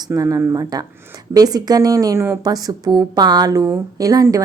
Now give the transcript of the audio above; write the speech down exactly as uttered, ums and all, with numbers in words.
అనమాట. బేసిక్గానే నేను పసుపు, పాలు ఇలాంటివి.